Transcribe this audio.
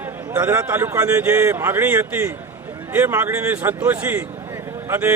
દાદરા તાલુકાની જે માગણી હતી એ માગણીને સંતોષી અને.